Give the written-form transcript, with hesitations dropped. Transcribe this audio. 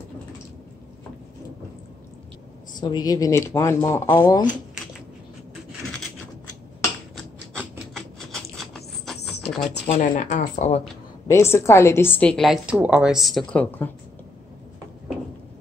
So we're giving it 1 more hour. So that's 1.5 hour. Basically, this take like 2 hours to cook.